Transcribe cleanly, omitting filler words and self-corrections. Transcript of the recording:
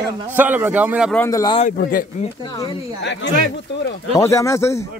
Solo porque vamos a ir probando la porque... Aquí no hay futuro. ¿Cómo se llama esto?